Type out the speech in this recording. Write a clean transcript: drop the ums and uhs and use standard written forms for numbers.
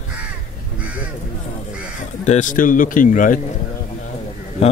They're still looking, right?